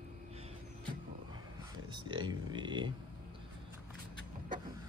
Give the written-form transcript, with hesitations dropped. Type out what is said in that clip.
SRV.